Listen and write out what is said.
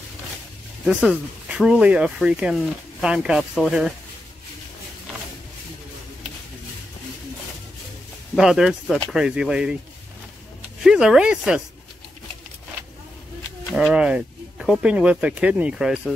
This is truly a freaking time capsule here. Oh, there's that crazy lady. She's a racist! Alright, coping with a kidney crisis.